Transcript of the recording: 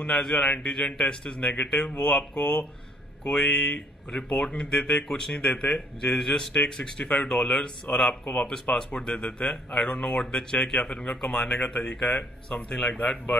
As your antigen test is negative, वो आपको कोई रिपोर्ट नहीं देते, कुछ नहीं देते, they just take $65 और आपको वापस पासपोर्ट दे देते हैं। I don't know what they check या फिर उनका कमाने का तरीका है, something like that.